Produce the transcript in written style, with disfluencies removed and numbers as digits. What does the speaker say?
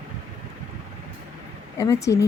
এবার চিনি।